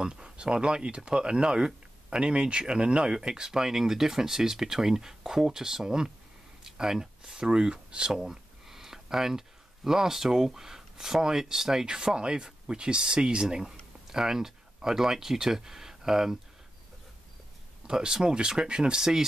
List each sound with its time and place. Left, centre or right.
0.0 s speech: right
8.1 s a sound: centre
9.8 s speech: centre
17.8 s speech: centre